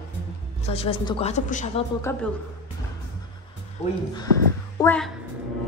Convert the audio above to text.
Se ela estivesse no teu quarto, eu puxava ela pelo cabelo. Oi. Ué?